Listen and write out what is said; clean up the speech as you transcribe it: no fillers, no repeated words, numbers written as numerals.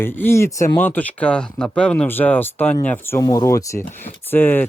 І це маточка, напевне, вже остання в цьому році. Це